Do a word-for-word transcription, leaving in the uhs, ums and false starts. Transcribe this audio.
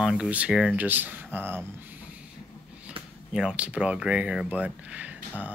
Mongoose here and just, um, you know, keep it all gray here. But uh,